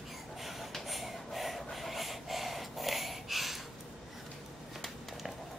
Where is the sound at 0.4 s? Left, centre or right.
Centre.